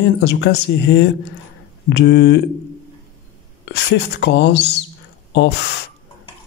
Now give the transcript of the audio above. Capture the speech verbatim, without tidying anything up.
As you can see here, the fifth cause of.